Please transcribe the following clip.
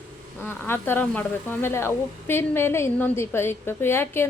ಆ ಥರ ಮಾಡಬೇಕು. ಆಮೇಲೆ ಆ ಉಪ್ಪಿನ ಮೇಲೆ ಇನ್ನೊಂದು ದೀಪ ಇಕ್ಕಬೇಕು. ಯಾಕೆ?